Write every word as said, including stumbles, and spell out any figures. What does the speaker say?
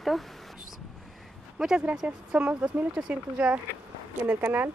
Muchas gracias, somos dos mil ochocientos ya en el canal.